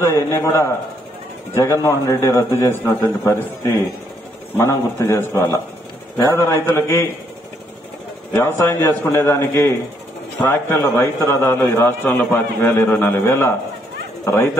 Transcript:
అవన్నీ కూడా జగన్మోహన్ రెడ్డి రద్దు చేసినటువంటి పరిస్థితి మనం గుర్తు చేసుకోవాలి. పేద రైతులకి వ్యవసాయం చేసుకునేదానికి ట్రాక్టర్ల రైతు రథాలు ఈ రాష్ట్రంలో 25,000 24,000 రైతు.